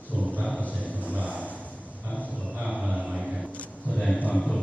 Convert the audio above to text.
ทรงพระเกษมสำราญพระสุขภาพพลานามัยแข็งแสดงความจง